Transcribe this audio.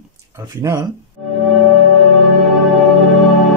Al final.